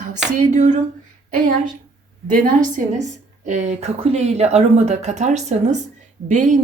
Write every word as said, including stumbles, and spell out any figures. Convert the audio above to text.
Tavsiye ediyorum. Eğer denerseniz, e, kakule ile aroma da katarsanız beğeni.